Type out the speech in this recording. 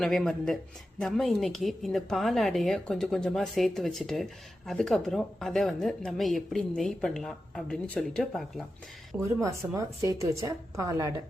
உணவே மருந்து. நம்ம இன்னைக்கு இந்த பாலாடையை கொஞ்சம் கொஞ்சமாக சேர்த்து வச்சுட்டு அதுக்கப்புறம் அதை வந்து நம்ம எப்படி நெய் பண்ணலாம் அப்படின்னு சொல்லிட்டு பார்க்கலாம். ஒரு மாசமாக சேர்த்து வச்ச பாலாடை.